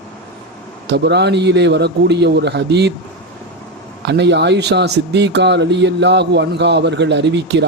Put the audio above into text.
தபரானியிலே வரக்கூடிய ஒரு ஹதீத், அன்னை ஆயிஷா சித்திகா ரலியல்லாஹு அன்ஹா அவர்கள் அறிவிக்கிறார்.